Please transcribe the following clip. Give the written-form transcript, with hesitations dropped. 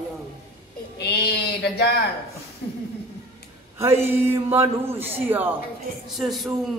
Eh, Dajjal. Hai manusia, sesungguhnya.